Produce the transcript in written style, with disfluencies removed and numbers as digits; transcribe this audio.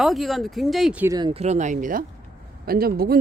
개화 기간도 굉장히 길은 그런 아이입니다. 완전 묵은.